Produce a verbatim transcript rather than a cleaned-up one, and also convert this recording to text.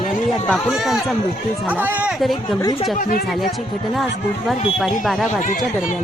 यात बापलेकांचा मृत्यू झाला, तर एक गंभीर जखमी झाल्याची घटना आज बुधवार दुपारी बारा वाजेच्या दरम्यान.